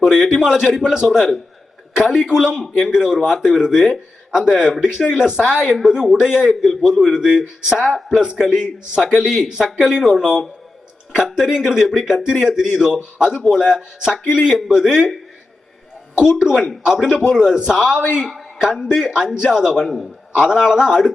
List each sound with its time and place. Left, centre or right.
0.0 s a man's voice: centre
16.4 s a man's voice: centre
18.2 s a man's voice: centre
18.6 s a man's voice: centre